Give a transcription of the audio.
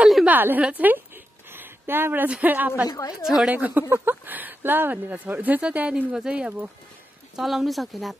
हालेर चाहिँ त्यहाँबाट चाहिँ आप्पाले छोडेको ल भनेर छोड्दैछ। त्यहाँदेखिको चाहिँ अब चलाउनै सकेन।